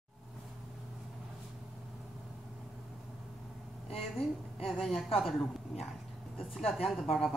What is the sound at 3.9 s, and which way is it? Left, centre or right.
A woman's voice, centre.